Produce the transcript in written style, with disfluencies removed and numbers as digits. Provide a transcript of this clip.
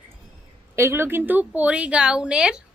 এগুলো কিন্তু পরি গাউনের।